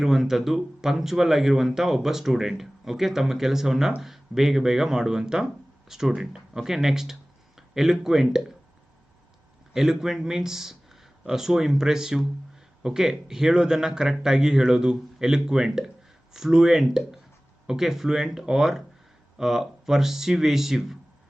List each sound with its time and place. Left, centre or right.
0.0 s speech: centre
9.7 s speech: centre